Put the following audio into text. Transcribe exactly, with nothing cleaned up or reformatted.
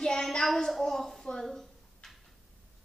Yeah, and that was awful.